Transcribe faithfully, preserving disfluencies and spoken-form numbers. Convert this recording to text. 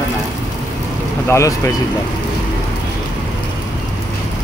Dal spicy dal.